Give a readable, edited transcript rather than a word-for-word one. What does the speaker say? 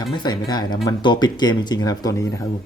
ไม่ใส่ไม่ได้นะมันตัวปิดเกมจริงๆครับตัวนี้นะครับผม